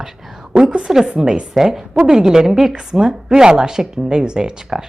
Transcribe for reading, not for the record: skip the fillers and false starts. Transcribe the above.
Uyku sırasında ise bu bilgilerin bir kısmı rüyalar şeklinde yüzeye çıkar.